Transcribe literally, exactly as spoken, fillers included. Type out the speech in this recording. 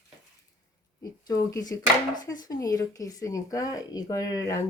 이쪽이 지금 새순이 이렇게 있으니까 이걸